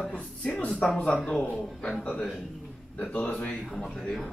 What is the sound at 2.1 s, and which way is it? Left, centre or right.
Speech, centre.